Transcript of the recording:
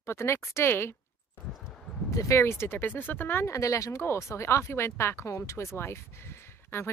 But the next day, the fairies did their business with the man and they let him go. So off he went back home to his wife. And when